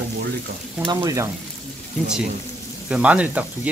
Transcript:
뭐 올릴까? 콩나물이랑 김치. 그 마늘 딱 두 개.